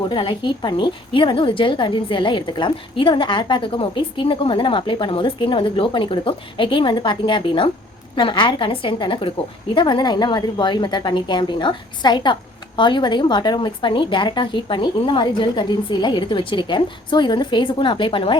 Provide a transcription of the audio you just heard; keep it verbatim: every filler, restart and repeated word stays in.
போட்டு நல்லா ஹீட் பண்ணி இதை வந்து ஒரு ஜெல் கன்சிஸ்டன்சியில் எடுத்துக்கலாம். இதை வந்து ஹேர் பேக்குக்கும் ஓகே, ஸ்கின்னுக்கும் வந்து நம்ம அப்ளை பண்ணும்போது ஸ்கின் வந்து க்ளோ பண்ணி கொடுக்கும். எகெயின் வந்து பார்த்தீங்க அப்படின்னா நம்ம ஹேருக்கான ஸ்ட்ரென்த்தான கொடுக்கும். இதை வந்து நான் என்ன மாதிரி பாயில் மெத்தட் பண்ணியிருக்கேன் அப்படின்னா, ஸ்ட்ரைட்டாக ஆலிவ் விதையும் வாட்டரும் மிக்ஸ் பண்ணி டேரெக்டாக ஹீட் பண்ணி இந்த மாதிரி ஜெல் கன்சிஸ்டன்சியில் எடுத்து வச்சிருக்கேன். ஸோ இது வந்து ஃபேஸுக்கும் நான் அப்ளை பண்ணுவேன்.